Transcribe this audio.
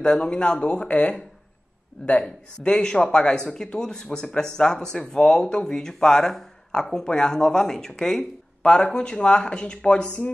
O denominador é 10. Deixa eu apagar isso aqui tudo. Se você precisar, você volta o vídeo para acompanhar novamente, ok? Para continuar, a gente pode